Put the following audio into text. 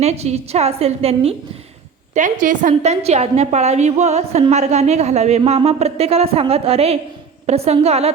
इच्छा असेल त्यांनी त्यांचे संतांची आज्ञा पाळावी व सन्मार्गाने घालावे. मामा प्रत्येकाला सांगत, अरे, प्रसंग आला.